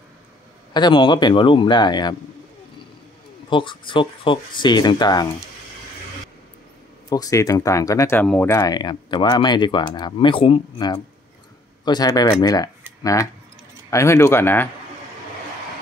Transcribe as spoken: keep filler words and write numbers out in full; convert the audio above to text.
ถ้าจะโมก็เปลี่ยน volume ได้ครับ พวกพวกพวก C ต่างๆ พวก C ต่างๆ ก็น่าจะโมได้ครับ แต่ว่าไม่ดีกว่านะครับ ไม่คุ้มนะครับ ก็ใช้ไปแบบนี้แหละนะ อันนี้เพื่อนดูก่อนนะ